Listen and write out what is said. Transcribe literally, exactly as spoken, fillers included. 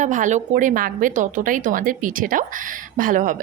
ভালো করে মাখবে ততটাই তোমাদের পিঠেটাও ভালো হবে।